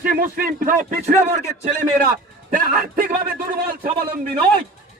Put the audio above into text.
মুসলিম সহ পিছড়ে বর্গের ছেলে মেয়েরা যারা আর্থিকভাবে দুর্বল, স্বাবলম্বী নয়।